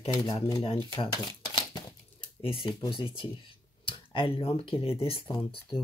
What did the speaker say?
Il amène un cadeau. Et c'est positif. Un homme qui est distant de.